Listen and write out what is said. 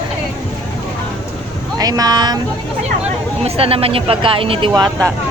Ay, ma'am. Kumusta naman yung pagkain ni Diwata?